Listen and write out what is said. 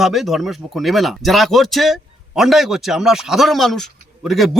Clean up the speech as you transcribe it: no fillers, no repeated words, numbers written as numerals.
ভাবে ধর্মের পক্ষ নেবে না। যারা করছে অন্যায় করছে, আমরা সাধারণ মানুষ ওটাকে।